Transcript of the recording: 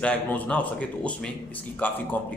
Diagnose ना हो सके तो उसमें इसकी काफ़ी कॉम्प्लिकेशन।